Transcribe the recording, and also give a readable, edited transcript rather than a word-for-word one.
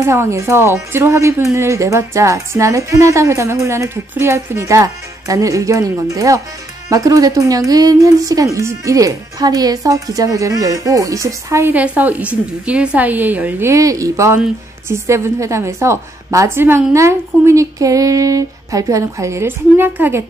상황에서 억지로 합의문을 내봤자 지난해 캐나다 회담의 혼란을 되풀이할 뿐이다 라는 의견인 건데요. 마크롱 대통령은 현지 시간 21일 파리에서 기자회견을 열고 24일에서 26일 사이에 열릴 이번 G7 회담에서 마지막 날 코뮤니케를 발표하는 관례를 생략하겠다.